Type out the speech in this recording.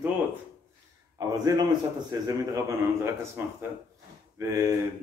אבל זה לא מצוות עשה, זה מדרבנן, זה רק אסמכתא.